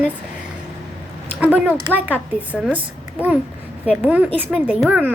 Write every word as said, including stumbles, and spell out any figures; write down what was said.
Abone olup like attıysanız bunun ve bunun ismini de yorum.